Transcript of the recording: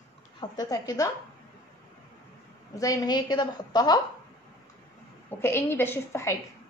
حطيتها كده وزي ما هي كده بحطها وكأني بشف حاجة.